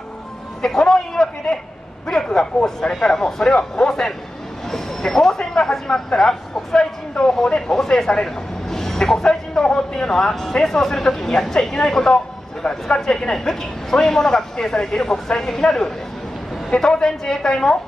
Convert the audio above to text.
で、この言い訳で武力が行使されたらもうそれは交戦で、交戦が始まったら国際人道法で統制されると。で、国際人道法っていうのは戦争するときにやっちゃいけないこと、それから使っちゃいけない武器、そういうものが規定されている国際的なルールです。で、当然自衛隊も